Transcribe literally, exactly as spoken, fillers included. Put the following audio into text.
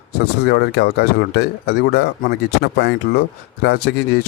Success కావడానికి అవకాశాలు ఉంటాయి. అది కూడా మనకి ఇచ్చిన పాయింట్లో క్రాస్ చెకింగ్ చేయించు.